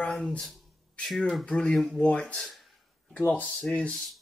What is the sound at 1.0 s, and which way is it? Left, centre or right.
Speech, centre.